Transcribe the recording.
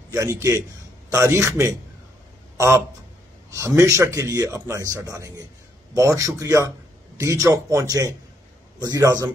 यानी कि तारीख में आप हमेशा के लिए अपना हिस्सा डालेंगे। बहुत शुक्रिया। डी चौक पहुंचे, वज़ीर आज़म।